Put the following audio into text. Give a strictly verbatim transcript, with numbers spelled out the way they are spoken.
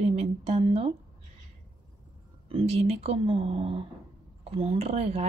Experimentando viene como, como un regalo.